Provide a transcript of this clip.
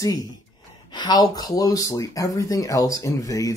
See how closely everything else invades.